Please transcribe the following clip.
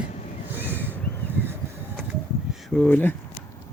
Şöyle.